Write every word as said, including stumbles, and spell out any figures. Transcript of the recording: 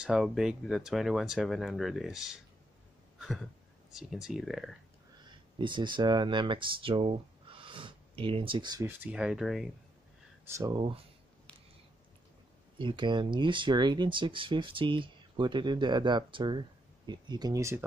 How big the twenty-one seven hundred is. As you can see there. This is an M X Joe eighteen six fifty Hydrain. So you can use your eighteen six fifty, put it in the adapter. You, you can use it.